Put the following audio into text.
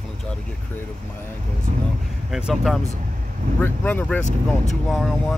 Try to get creative with my angles, you know, and sometimes run the risk of going too long on one.